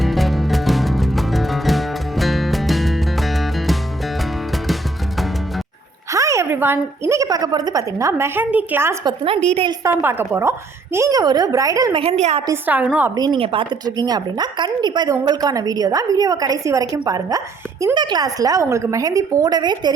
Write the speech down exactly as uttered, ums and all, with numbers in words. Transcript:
Hi everyone, இன்றைக்கி பார்க்க போகிறது பார்த்தீங்கன்னா மெஹந்தி கிளாஸ் பற்றின டீட்டெயில்ஸ் தான் பார்க்க போகிறோம். நீங்கள் ஒரு பிரைடல் மெஹந்தி ஆர்டிஸ்ட் ஆகணும் அப்படின்னு நீங்கள் பார்த்துட்ருக்கீங்க அப்படின்னா கண்டிப்பாக இது உங்களுக்கான வீடியோ தான். வீடியோவை கடைசி வரைக்கும் பாருங்கள். இந்த கிளாஸில் உங்களுக்கு மெஹந்தி போடவே தெரியும்.